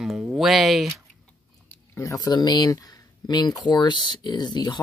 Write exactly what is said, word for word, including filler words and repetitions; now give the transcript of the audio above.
Away. Now for the main main course is the